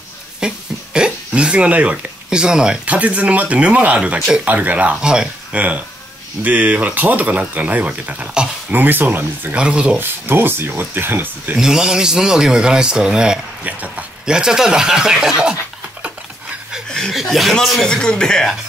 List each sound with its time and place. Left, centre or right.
0.4 s cough: centre
0.9 s speech: centre
9.6 s speech: centre
9.9 s speech: right
11.5 s speech: centre
14.3 s speech: centre
17.1 s speech: centre
17.8 s speech: centre